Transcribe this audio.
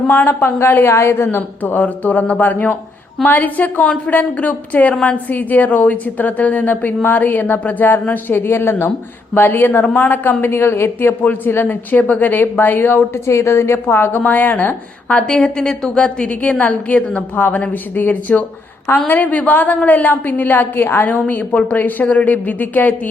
നിർമ്മാണ പങ്കാളിയായതെന്നും തുറന്നു പറഞ്ഞു. മരിച്ച confident group chairman CJ Roy ചിത്രത്തിൽ നിന്ന് പിന്മാറി എന്ന പ്രചാരണം ശരിയല്ലെന്നും വലിയ നിർമ്മാണ കമ്പനികൾ എത്തിയപ്പോൾ ചില നിക്ഷേപകരെ ബൈ ഔട്ട് ചെയ്തതിന്റെ ഭാഗമായാണ് അദ്ദേഹത്തിന്റെ തുക തിരികെ നൽകിയതെന്നും ഭാവന വിശദീകരിച്ചു. അങ്ങനെ വിവാദങ്ങളെല്ലാം പിന്നിലാക്കി അനോമി ഇപ്പോൾ പ്രേക്ഷകരുടെ വിധിക്കായി.